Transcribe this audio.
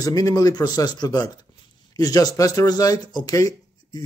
It's a minimally processed product. It's just pasteurized, okay?